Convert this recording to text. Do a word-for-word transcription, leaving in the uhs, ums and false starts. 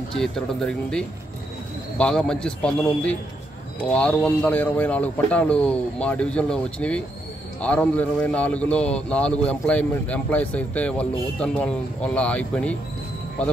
నుంచి తిరగడం జరిగింది. బాగా మంచి స్పందన ఉంది. ఆరు వందల ఇరవై నాలుగు పట్టాలు మా డివిజన్లో వచ్చినవి. ఆరు వందల ఇరవై నాలుగులో నాలుగు ఎంప్లాయ్మెంట్ ఎంప్లాయీస్ అయితే వాళ్ళు వద్దన్న వల్ల అయిపోయినాయి.